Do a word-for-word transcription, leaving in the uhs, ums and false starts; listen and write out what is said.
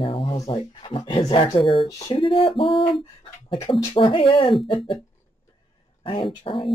Know, I was like, Zach's over here, shoot it up, Mom. I'm like, I'm trying. I am trying.